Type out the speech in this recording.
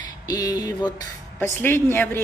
И вот в последнее время.